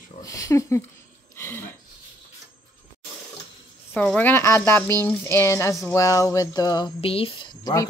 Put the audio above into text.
Sure. Nice. So we're going to add that beans in as well with the beef.